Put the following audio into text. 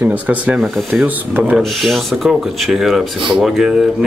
Nes kas lėmė, kad tai jūs pabėgot? Aš sakau, kad čia yra psichologija ir